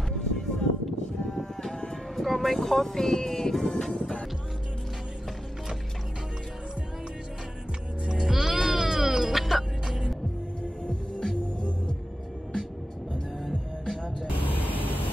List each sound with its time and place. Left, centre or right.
0.1 s music: centre
2.2 s speech: centre
8.1 s music: centre
14.4 s vehicle: left